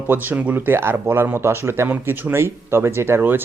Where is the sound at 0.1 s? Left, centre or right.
Right.